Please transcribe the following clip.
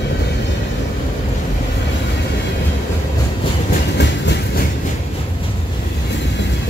(no speech)